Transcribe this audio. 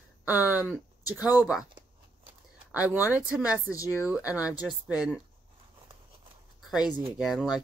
Jacoba, I wanted to message you, and I've just been crazy again, like